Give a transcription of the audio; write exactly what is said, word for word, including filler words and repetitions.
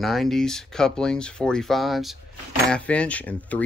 nineties, couplings, forty-fives, half inch, and three.